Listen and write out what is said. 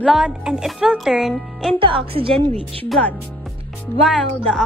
Blood and it will turn into oxygen-rich blood, while the